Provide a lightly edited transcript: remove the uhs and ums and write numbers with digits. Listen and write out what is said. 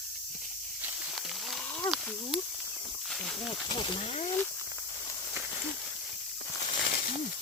แล้วจิ๋ว ดอกแรกแหกมัน